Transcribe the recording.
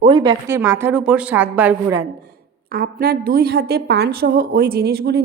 ওই ব্যক্তির মাথার উপর 7 বার ঘোরান। আপনার দুই হাতে পানসহ ওই জিনিসগুলি।